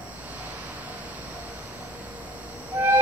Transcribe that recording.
(no speech)